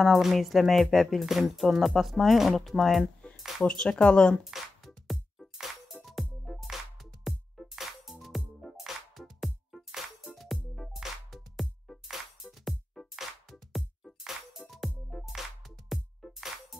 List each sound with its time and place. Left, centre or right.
0.0 s speech: centre
3.6 s speech: centre
4.5 s music: centre
13.1 s music: centre